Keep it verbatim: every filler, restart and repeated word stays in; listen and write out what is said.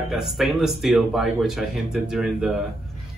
A stainless steel bike, which I hinted during the